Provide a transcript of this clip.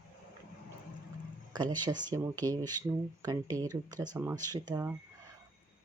కలశస్య ముఖే Vishnu కంఠే Rudra సమాశ్రిత.